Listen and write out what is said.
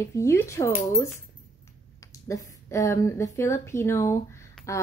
If you chose the Filipino